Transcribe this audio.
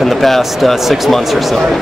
In the past 6 months or so.